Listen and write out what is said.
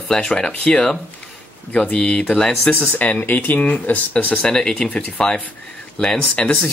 Flash right up here. You got the lens. This is an 18, it's a standard 1855 lens, and this is